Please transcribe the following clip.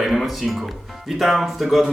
Kolejnym odcinku. Witam w tygodniu.